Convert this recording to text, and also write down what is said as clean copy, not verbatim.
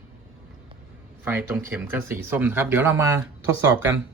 ไฟตรงเข็มก็สีส้มนะครับ เดี๋ยวเรามาทดสอบกัน